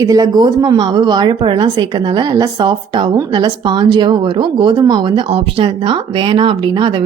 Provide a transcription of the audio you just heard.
இதில் கோதுமை மாவு, வாழைப்பழம்லாம் சேர்க்கறதுனால நல்லா சாஃப்டாகவும் நல்லா ஸ்பாஞ்சியாகவும் வரும். கோதுமை மாவு வந்து ஆப்ஷனல் தான், வேணாம் அப்படின்னா அதை.